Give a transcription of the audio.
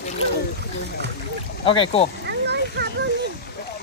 Okay, cool. I'm going to hop on the.